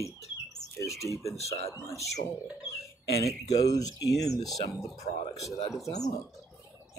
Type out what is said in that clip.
Is deep inside my soul, and it goes into some of the products that I develop.